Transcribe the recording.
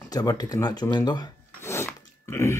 ᱪᱟᱵᱟ ᱴᱷᱤᱠ ᱱᱟᱦᱟᱜ ᱪᱟᱣᱢᱤᱱ ᱫᱚ᱾